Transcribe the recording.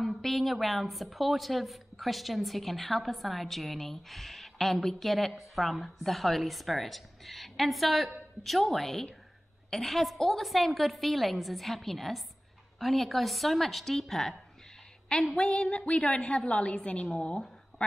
Being around supportive Christians who can help us on our journey, and we get it from the Holy Spirit. And so joy, it has all the same good feelings as happiness, only it goes so much deeper. And when we don't have lollies anymore,